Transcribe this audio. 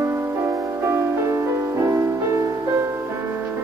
(no speech)